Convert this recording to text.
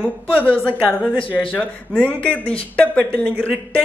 30 ദിവസം കടന്നതിന് ശേഷം നിങ്ങൾക്ക് ഇത് ഇഷ്ടപ്പെട്ടില്ലെങ്കിൽ റിട്ടേൺ.